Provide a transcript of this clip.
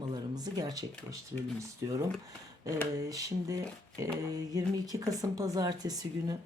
Gerçekleştirelim istiyorum. Şimdi 22 Kasım Pazartesi günü.